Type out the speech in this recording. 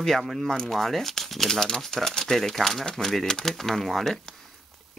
Troviamo il manuale della nostra telecamera, come vedete, manuale.